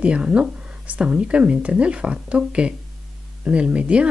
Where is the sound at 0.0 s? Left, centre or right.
Centre.